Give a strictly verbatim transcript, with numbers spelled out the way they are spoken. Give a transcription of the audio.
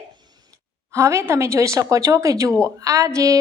હવે તમે જોઈ શકો છો કે જુઓ, આ જે.